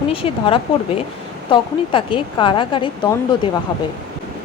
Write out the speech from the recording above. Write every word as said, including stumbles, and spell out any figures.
সে ধরা পড়বে, তখনই তাকে কারাগারে দণ্ড দেওয়া হবে।